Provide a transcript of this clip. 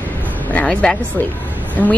But now he's back asleep. And we